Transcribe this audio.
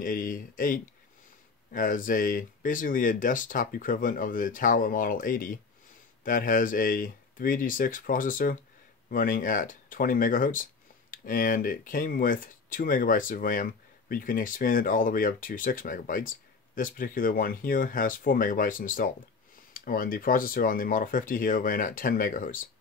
88 as a basically a desktop equivalent of the Tower Model 80 that has a 386 processor running at 20 megahertz, and it came with 2 megabytes of RAM, but you can expand it all the way up to 6 megabytes. This particular one here has 4 megabytes installed. And the processor on the Model 50 here ran at 10 megahertz.